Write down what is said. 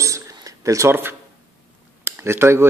Del surf, les traigo.